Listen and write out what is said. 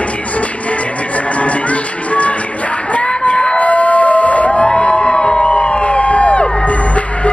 Every time I'm in the street, I hear.